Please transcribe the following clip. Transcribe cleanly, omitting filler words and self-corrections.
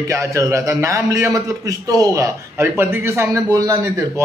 क्या चल रहा था, नाम लिया मतलब कुछ तो होगा। अभी पति के सामने बोलना नहीं तेरे को।